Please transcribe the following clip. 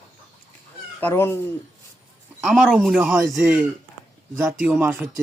কারণ আমারও মনে হয় যে জাতীয় মাছ হচ্ছে।